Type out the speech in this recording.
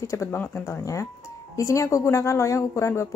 Cepet banget kentalnya. Di sini aku gunakan loyang ukuran 20.